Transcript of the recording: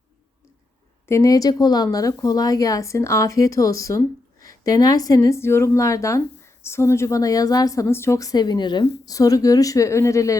Deneyecek olanlara kolay gelsin, afiyet olsun. Denerseniz yorumlardan sonucu bana yazarsanız çok sevinirim. Soru, görüş ve önerileri.